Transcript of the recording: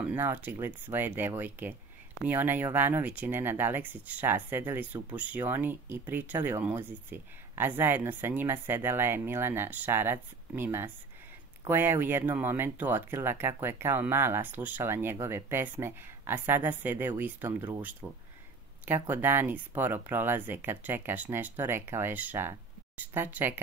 Na očigled svoje devojke. Miona Jovanović i Nenad Aleksić Ša sedeli su u pušioni i pričali o muzici, a zajedno sa njima sedela je Milana Šarac Mimas, koja je u jednom momentu otkrila kako je kao mala slušala njegove pesme, a sada sede u istom društvu. Kako dani sporo prolaze kad čekaš nešto, rekao je Ša. Šta čekaš?